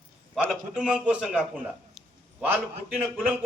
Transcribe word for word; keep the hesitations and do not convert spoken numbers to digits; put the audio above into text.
వాళ్ళ కుటుంబం కోసం కాకుండా, వాళ్ళు పుట్టిన కులం.